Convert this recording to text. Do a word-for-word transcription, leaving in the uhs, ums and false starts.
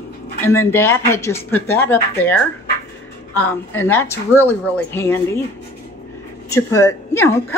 And then Dad had just put that up there. Um, and that's really, really handy to put, you know,